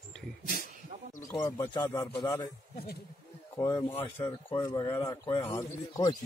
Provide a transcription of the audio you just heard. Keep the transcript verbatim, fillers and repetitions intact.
ठीक। कोई बच्चा दर बदर है, कोई मास्टर, कोई वगैरह, कोई हाजिरी, कोई चीज।